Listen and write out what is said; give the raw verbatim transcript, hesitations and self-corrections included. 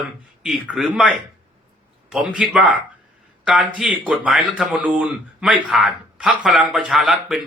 อีกหรือไม่ ผมคิดว่าการที่กฎหมายรัฐธรรมนูญไม่ผ่านพรรคพลังประชารัฐเป็น